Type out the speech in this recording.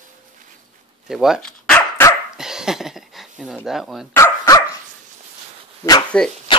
Say what? You know that one. Louie, sit.